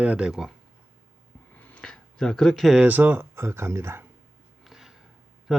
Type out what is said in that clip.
되고, 자, 그렇게 해서 갑니다. 자,